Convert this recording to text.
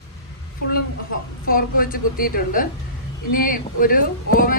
ഫുള്ളും ഫോർക്ക് വെച്ച് കുത്തിയിട്ടുണ്ട്. ഇനി ഒരു ഓവൻ.